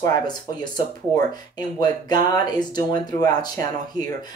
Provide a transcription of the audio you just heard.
Subscribers for your support and what God is doing through our channel here.